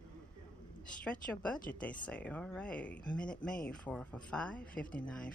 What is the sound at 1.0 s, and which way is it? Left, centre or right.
Speech, centre.